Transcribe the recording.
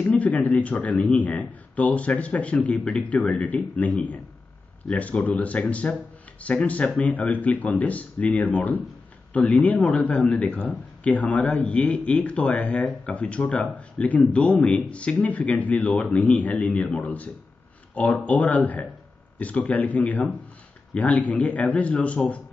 Significantly छोटे नहीं हैं तो सेटिस्फैक्शन की प्रिडिक्टिव वैलिडिटी नहीं है। Let's go to the second step. Second step में I will click on this linear model. तो लीनियर मॉडल पे हमने देखा कि हमारा ये एक तो आया है काफ़ी छोटा, लेकिन दो में सिग्निफिकेंटली लोअर नहीं है लीनियर मॉडल से और ओवरऑल है। इसको क्या लिखेंगे हम? यहाँ लिखेंगे average loss of